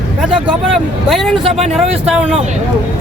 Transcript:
పెద్ద గొప్ప బహిరంగ సభ నిర్వహిస్తూ ఉన్నాం.